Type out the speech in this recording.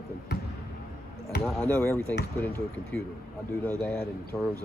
And I know everything's put into a computer. I do know that in terms